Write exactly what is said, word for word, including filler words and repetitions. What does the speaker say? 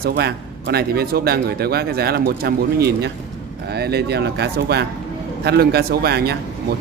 Sấu vàng. Con này thì bên shop đang gửi tới quá cái giá là một trăm bốn mươi nghìn nhá. Đấy, lên cho em là cá sấu vàng, thắt lưng cá sấu vàng nhá.